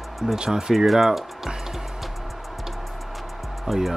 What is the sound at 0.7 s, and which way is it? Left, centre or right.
Speech, centre.